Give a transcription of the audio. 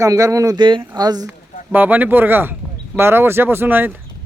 कामगार म्हणून होते. आज बाबांनी पोरगा 12 वर्षापासून आहेत.